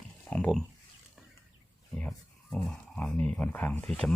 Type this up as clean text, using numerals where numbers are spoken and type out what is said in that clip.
ของผม นี่ครับโอ้อันนี้ค่อนข้างที่จะ